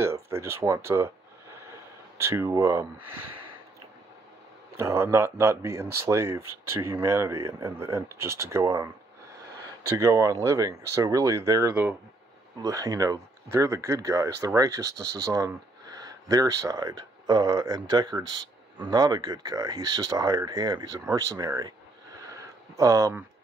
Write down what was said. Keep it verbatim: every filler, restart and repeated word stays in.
They just want to to um, uh, not not be enslaved to humanity and, and and just to go on to go on living. So really, they're the you know they're the good guys. The righteousness is on their side, uh, and Deckard's not a good guy. He's just a hired hand. He's a mercenary. Um,